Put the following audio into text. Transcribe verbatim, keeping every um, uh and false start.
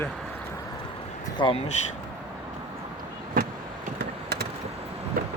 Tıkanmış.